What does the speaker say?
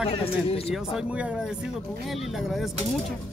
Y yo soy muy agradecido con él y le agradezco mucho.